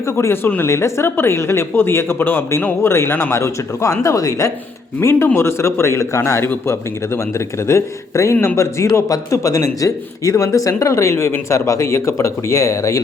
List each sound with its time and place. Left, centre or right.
0.0 s speech: left
4.9 s speech: left
8.9 s speech: left